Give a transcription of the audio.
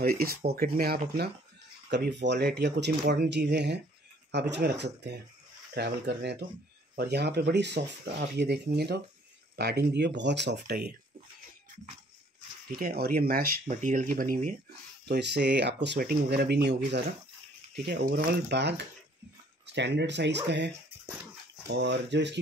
इस पॉकेट में आप अपना कभी वॉलेट या कुछ इंपॉर्टेंट चीज़ें हैं आप इसमें रख सकते हैं, ट्रैवल कर रहे हैं तो। और यहाँ पे बड़ी सॉफ्ट, आप ये देखेंगे तो पैडिंग दी है, बहुत सॉफ्ट है ये, ठीक है। और ये मैश मटेरियल की बनी हुई है, तो इससे आपको स्वेटिंग वगैरह भी नहीं होगी ज़्यादा, ठीक है। Overall bag standard size का है और जो इसकी